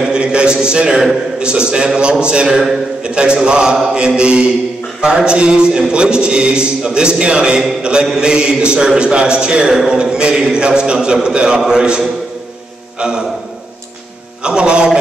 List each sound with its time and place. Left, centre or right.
0.0 s a man's voice: centre
13.0 s a man's voice: centre
14.4 s a sound: centre